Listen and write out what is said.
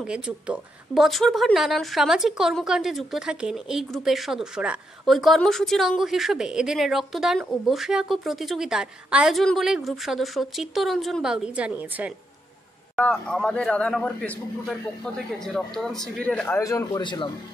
যুক্ত। বছরভর নানান সামাজিক কর্মকাণ্ডে যুক্ত থাকেন এই গ্রুপের সদস্যরা। ওই কর্মসূচির অঙ্গ হিসেবে এদিনের রক্তদান ও বসে আঁকো প্রতিযোগিতার আয়োজন বলে গ্রুপ সদস্য চিত্তরঞ্জন বাউরি জানিয়েছেন। আমাদের রাধানগর ফেসবুক গ্রুপের পক্ষ থেকে যে রক্তদান শিবিরের আয়োজন করেছিলাম,